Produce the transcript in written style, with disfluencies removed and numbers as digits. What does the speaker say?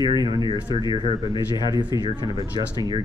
Year, in your third year here at Bemidji, how do you feel you're kind of adjusting your